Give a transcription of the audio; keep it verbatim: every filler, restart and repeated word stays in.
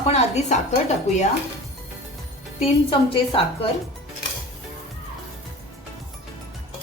आपण आधी साखर टाकूया, तीन चमचे साखर.